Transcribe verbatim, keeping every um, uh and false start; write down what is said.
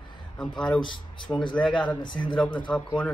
And Pato swung his leg at it and it ended up in the top corner.